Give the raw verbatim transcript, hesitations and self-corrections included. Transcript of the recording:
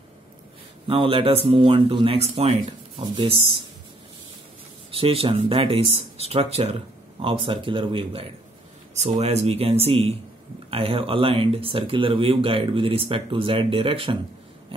Now let us move on to next point of this session, that is structure of circular waveguide. So as we can see, I have aligned circular waveguide with respect to Z direction.